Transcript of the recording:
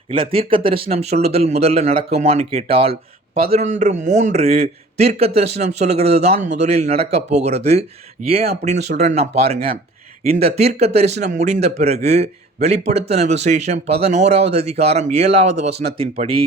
இல்லை தீர்க்க தரிசனம் சொல்லுதல் முதல்ல நடக்குமான்னு கேட்டால் 11:3 தீர்க்க தரிசனம் சொல்லுகிறது தான் முதலில் நடக்கப் போகிறது. ஏன் அப்படின்னு சொல்கிறேன்னு நான் பாருங்க. இந்த தீர்க்க தரிசனம் முடிந்த பிறகு வெளிப்படுத்தின விசேஷம் 11வது அதிகாரம் 7வது வசனத்தின்படி.